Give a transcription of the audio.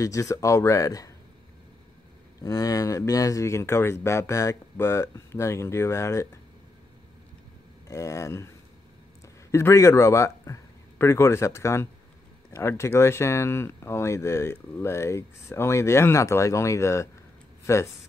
He's just all red. And it'd be nice if you can cover his backpack, but nothing you can do about it. And he's a pretty good robot. Pretty cool Decepticon. Articulation, only the legs. Only the, not the legs, only the fists.